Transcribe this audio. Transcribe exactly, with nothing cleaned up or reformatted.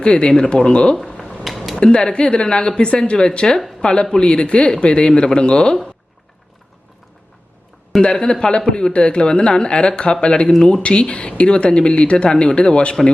இதையும் இதில் போடுங்க. இந்த இருக்குது, இதில் நாங்கள் பிசைஞ்சு வச்ச பழப்புளி இருக்குது. இப்போ இதையும் இதில் விடுங்கோ. இந்த இருக்குது, இந்த பழப்புளி விட்டதுக்குள்ள வந்து நான் அரை கப் இல்லாட்டிக்கு நூற்றி இருபத்தஞ்சு மில்லி லிட்டர் தண்ணி விட்டு இதை வாஷ் பண்ணி.